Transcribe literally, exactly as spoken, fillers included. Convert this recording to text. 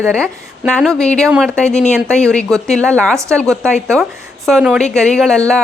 ಇದ್ದಾರೆ. ನಾನು ವಿಡಿಯೋ ಮಾಡ್ತಾ ಇದ್ದೀನಿ ಅಂತ ಇವ್ರಿಗೆ ಗೊತ್ತಿಲ್ಲ, ಲಾಸ್ಟಲ್ಲಿ ಗೊತ್ತಾಯಿತು. ಸೊ ನೋಡಿ, ಗರಿಗಳೆಲ್ಲ.